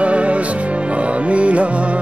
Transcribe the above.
A mi lado.